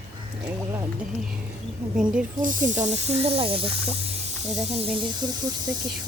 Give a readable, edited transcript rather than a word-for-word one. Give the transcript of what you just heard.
এগুলো দেখি, ভেন্ডির ফুল কিন্তু অনেক সুন্দর লাগে দেখতে। এই দেখেন ভেন্ডির ফুল ফুটছে কি।